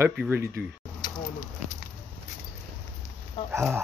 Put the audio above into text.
Hope you really do.